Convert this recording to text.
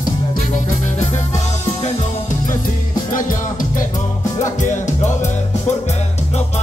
Le digo que me deje en paz, que no me siga ya, que no la quiero ver, porque no.